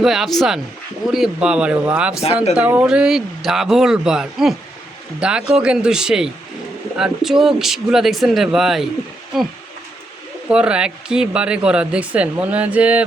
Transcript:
ভাই আফসান, ওরে বাবা রে বাবা, আফসান তা ওরে ডাবল বার, ডাকও কিন্তু সেই। আর চোখগুলা দেখছেন রে ভাই, করা একেবারে করা, দেখছেন মনে হয় যে।